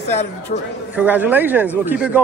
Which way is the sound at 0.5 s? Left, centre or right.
Left.